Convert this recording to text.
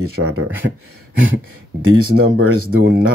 Each other. These numbers do not.